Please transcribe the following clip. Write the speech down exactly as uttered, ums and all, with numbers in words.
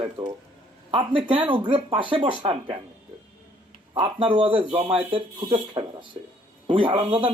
তো আপনি কেন উগ্রে পাশে বসান কেন? আপনার ওয়াজে জমায়েতের ফুটেজ খাবার আসে। ওই হারামজাদা।